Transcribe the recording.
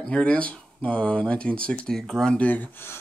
Here it is, 1960 Grundig.